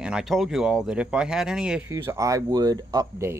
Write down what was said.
And I told you all that if I had any issues, I would update.